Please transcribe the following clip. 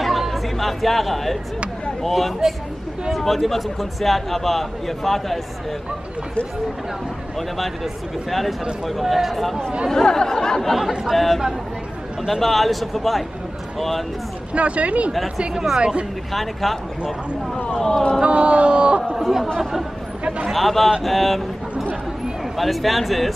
7, 8 Jahre alt und sie wollte immer zum Konzert, aber ihr Vater ist Polizist und er meinte, das ist zu gefährlich, hat er vollkommen recht gehabt. Und dann war alles schon vorbei. Und Noch schöne, dann hat sie für dieses Wochenende keine Karten bekommen. Oh. Aber weil es Fernsehen ist,